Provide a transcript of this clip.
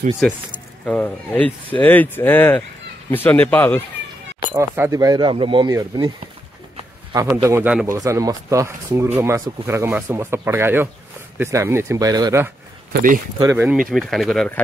Wishes H H A mister Nepal. साथीभाइहरू, हाम्रो मम्मीहरू पनि आफन्तकोमा जानुभएको छ अनि मस्त सुँगुरको मासु, कुखुराको मासु मस्त पड्कायो। त्यसले हामी एकछिन बाहिर गएर थोरै थोरै भए पनि मिठो मिठो खानेकुराहरू खायो।